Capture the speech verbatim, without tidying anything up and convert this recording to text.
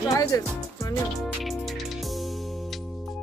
Try this. Manu.